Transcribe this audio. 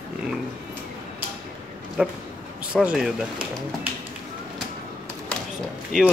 Да, сложи ее, да. Ага. Все. И вот.